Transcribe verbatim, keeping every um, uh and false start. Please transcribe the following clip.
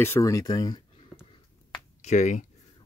Or anything. Okay.